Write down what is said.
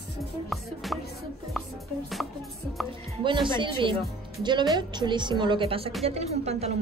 Súper, súper, súper, súper, súper, súper. Bueno, Silvi, yo lo veo chulísimo. Lo que pasa es que ya tienes un pantalón.